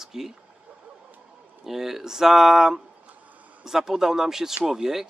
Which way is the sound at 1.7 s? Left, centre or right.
Centre.